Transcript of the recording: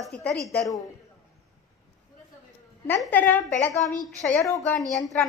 ಉಪಸ್ಥಿತರಿದ್ದರು. ನಂತರ ಬೆಳಗಾವಿ ಕ್ಷಯರೋಗ ನಿಯಂತ್ರಣ.